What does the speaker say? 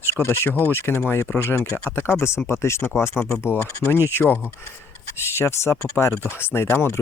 Шкода, що голочки немає, пружинки, а така би симпатична, класна би була. Ну нічого. Ще все попереду. Знайдемо.